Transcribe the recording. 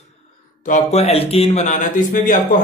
तो आपको एल्केन बनाना है, तो इसमें भी आपको